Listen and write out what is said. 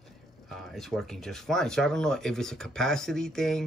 It's working just fine. So I don't know if it's a capacity thing.